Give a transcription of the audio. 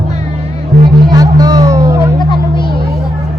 Satu.